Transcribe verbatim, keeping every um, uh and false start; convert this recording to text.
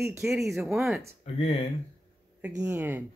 Kitties at once. Again. Again.